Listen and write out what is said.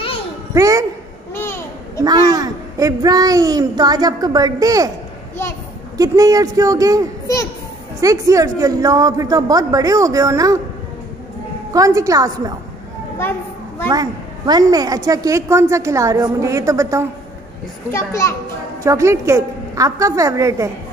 फिर? मैं। इब्राहिम। तो आज आपका बर्थडे है? यस। कितने इयर्स के हो गए? 6। 6 इयर्स के। लो, फिर तो आप बहुत बड़े हो गए हो ना। कौन सी क्लास में हो? वन। वन में। अच्छा, केक कौन सा खिला रहे हो मुझे ये तो बताओ। Chocolate. Chocolate cake आपका फेवरेट है?